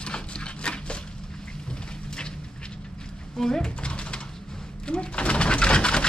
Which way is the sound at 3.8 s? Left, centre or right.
Left.